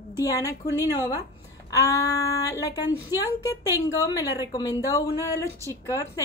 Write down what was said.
Diana Kudinova. La canción que tengo me la recomendó uno de los chicos.